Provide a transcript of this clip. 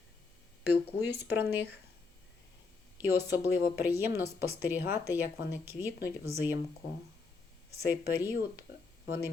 Пілкуюсь про них, і особливо приємно спостерігати, як вони квітнуть взимку. В цей період вони.